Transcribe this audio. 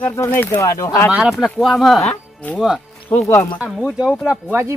તો નહીં જવા દો. મારા પેલા કુવામાં. હા? હોવે. શું કુવામાં? હું જઉં પેલા ભુવાજી.